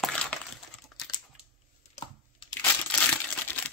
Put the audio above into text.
(no speech)